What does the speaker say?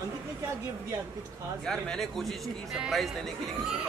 अंकित ने क्या गिफ्ट दिया कुछ खास? यार मैंने कोशिश की सरप्राइज देने के लिए, लेकिन उसको।